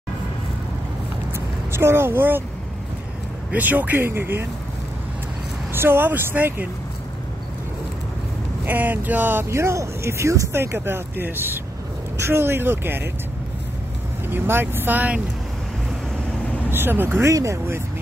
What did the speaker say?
What's going on, world? It's your king again. So I was thinking, and you know, if you think about this, truly look at it, and you might find some agreement with me.